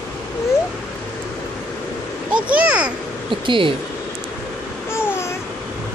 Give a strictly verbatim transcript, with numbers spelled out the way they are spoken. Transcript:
কে?